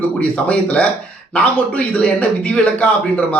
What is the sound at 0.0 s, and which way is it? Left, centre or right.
A man's voice, left.